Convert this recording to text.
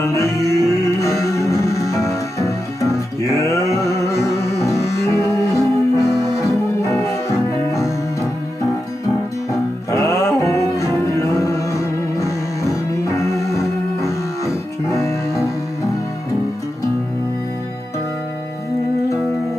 To you. Yearning for you. I hope you're yearning too.